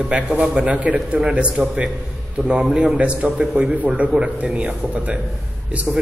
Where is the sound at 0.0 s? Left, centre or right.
Right.